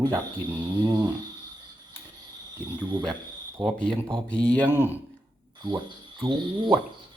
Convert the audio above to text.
อยากกิน กินอยู่แบบพอเพียงพอเพียง จวดจวด